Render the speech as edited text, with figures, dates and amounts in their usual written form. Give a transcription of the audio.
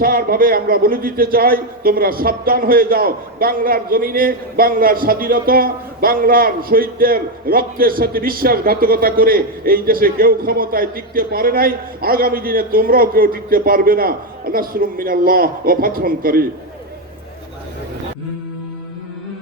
ভাবে আমরা বলে দিতে চাই, তোমরা সাবধান হয়ে যাও। বাংলার জমিনে বাংলার স্বাধীনতা, বাংলার শহীদদের রক্তের সাথে বিশ্বাসঘাতকতা করে এই দেশে কেউ ক্ষমতায় টিকতে পারে নাই, আগামী দিনে তোমরাও কেউ টিকতে পারবে না। নাসরুম মিনাল্লাহ ওয়া ফাতহুন করিব।